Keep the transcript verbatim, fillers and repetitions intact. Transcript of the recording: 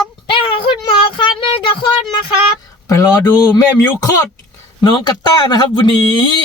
ไปหาคุณหมอครับแม่จะคลอดนะครับ ไปรอดูแม่มิวคลอด น้องกาต้านะครับวันนี้